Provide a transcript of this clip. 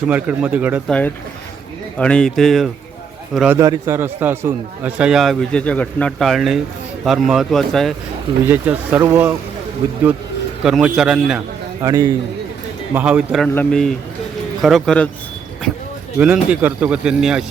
मार्केटमध्ये घडत आहेत आणि इथे रहदारीचा रस्ता असून अशा या विजेच्या घटना टाळणे फार महत्त्वाचं आहे. विजेच्या सर्व विद्युत कर्मचाऱ्यांना आणि महावितरणला मी खरोखरच विनंती करतो की त्यांनी अशी.